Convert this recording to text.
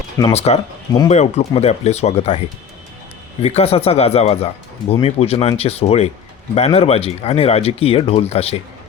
नमस्कार, मुंबई आउटलुकमध्ये आपले स्वागत आहे. विकासाचा गाजावाजा, भूमिपूजनांचे सोहळे, बॅनरबाजी आणि राजकीय ढोलताशे.